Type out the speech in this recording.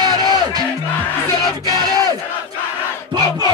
19 caralho!